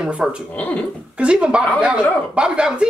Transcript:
Refer to? Because even Bobby Valentino.